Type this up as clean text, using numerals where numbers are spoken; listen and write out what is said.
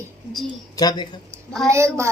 जी। क्या देखा? हमने एक।